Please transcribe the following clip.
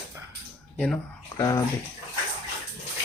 Yan o, grabe.